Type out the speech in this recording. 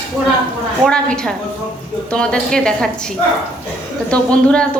পোড়া পিঠা তোমাদেরকে দেখাচ্ছি। তো বন্ধুরা।